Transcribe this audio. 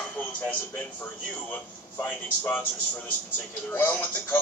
Difficult has it been for you finding sponsors for this particular event? With the